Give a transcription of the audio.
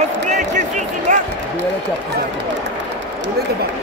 Niye kesiyorsun lan? Bilerek yaptı zaten. Öyle de bak.